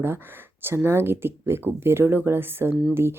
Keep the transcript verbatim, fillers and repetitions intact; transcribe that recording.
ಚೆನ್ನಾಗಿ ತಿಕ್ಕಬೇಕು. ಬೆರಳುಗಳ ಸಂಧಿ.